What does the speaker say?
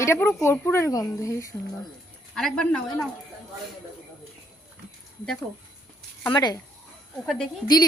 এটা পুরো কর্পূরের গন্ধ, হেবি সুন্দর। আরেকবার নাও, এ নাও, দেখো। আমারে ওকে দেখি। দিলি।